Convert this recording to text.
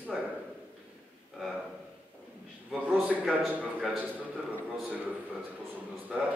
Слагат. Въпрос е в качествата, въпрос е в способността.